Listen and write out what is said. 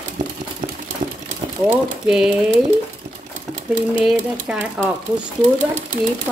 Ok. Primeira, ó, costuro aqui.